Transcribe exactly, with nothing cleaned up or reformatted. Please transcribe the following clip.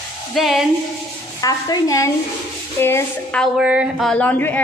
Then, after nyan is our uh, laundry area.